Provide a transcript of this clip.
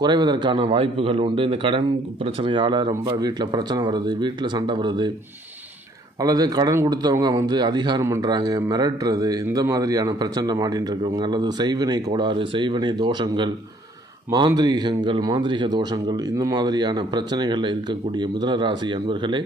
குறைவதற்கான வாய்ப்புகள் உண்டு. இந்த கடன் பிரச்சனையால் ரொம்ப வீட்டில் பிரச்சனை வருது, வீட்டில் சண்டை வருது, அல்லது கடன் கொடுத்தவங்க வந்து அதிகாரம் பண்ணுறாங்க, மிரட்டுறது, இந்த மாதிரியான பிரச்சனை மாட்டின்னு இருக்கிறவங்க, அல்லது செய்வினை கோளாறு, செய்வினை தோஷங்கள், மாந்திரீகங்கள், மாந்திரீக தோஷங்கள், இந்த மாதிரியான பிரச்சனைகளில் இருக்கக்கூடிய மிதுனராசி அன்பர்களே.